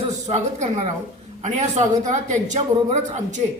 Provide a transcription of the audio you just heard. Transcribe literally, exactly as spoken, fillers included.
स्वागत करणार आहोत आणि या स्वागताला त्यांच्याबरोबरच आमचे.